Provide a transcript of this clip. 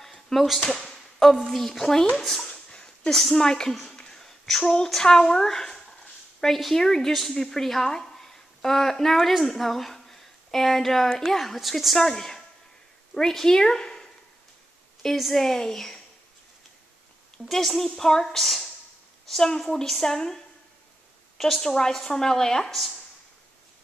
Most of the planes. This is my control tower right here. It used to be pretty high. Now it isn't though. And yeah, let's get started. Right here is a Disney Parks 747, just arrived from LAX.